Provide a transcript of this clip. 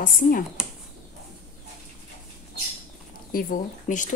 Assim, ó. E vou misturar.